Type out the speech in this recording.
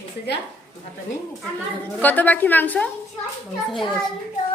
কত বাকি মাংস? মাংস হয়ে গেছে।